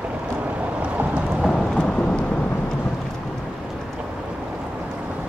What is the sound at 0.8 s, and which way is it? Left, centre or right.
Thunder, right.